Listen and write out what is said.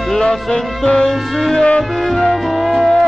La sentencia de amor.